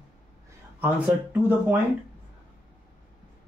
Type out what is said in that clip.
Answer to the point.